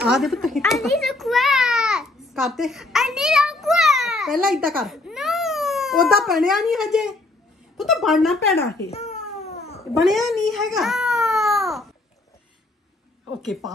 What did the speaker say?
آ دے پت۔ I need a glass. کر دے۔ I need a glass. پہلاں ایداں کر۔ No. اوہدا بنیا نہیں ہجے پت، بننا پینا ایہہ۔ بنیا نہیں ہیگا۔ No. Okay.